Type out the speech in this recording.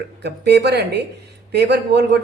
Paper అండి, పేపర్కి whole కొట్టి.